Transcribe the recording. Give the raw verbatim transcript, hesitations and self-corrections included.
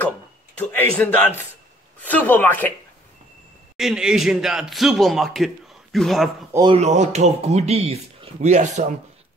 Welcome to Asian Dad's Supermarket. In Asian Dad's Supermarket, you have a lot of goodies. We have some.